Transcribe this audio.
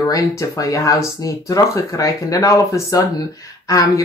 Rente van je huis niet teruggekregen. En then all of a sudden, je